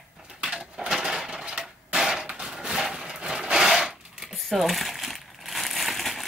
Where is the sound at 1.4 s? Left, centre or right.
Centre.